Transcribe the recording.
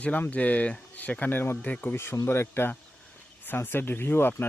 ছিলাম যে সেখানের মধ্যে খুবই সুন্দর একটা সানসেট ভিউ আপনার।